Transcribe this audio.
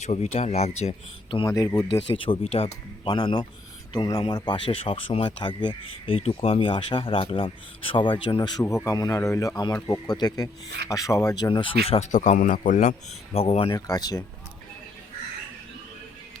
ছবিটা লাগছে। তোমাদের উদ্দেশ্যে ছবিটা বানানো। তোমরা আমার পাশে সব সময় থাকবে, এইটুকু আমি আশা রাখলাম। সবার জন্য শুভকামনা রইল আমার পক্ষ থেকে, আর সবার জন্য সুস্বাস্থ্য কামনা করলাম ভগবানের কাছে।